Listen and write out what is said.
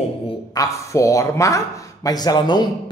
A forma, mas ela não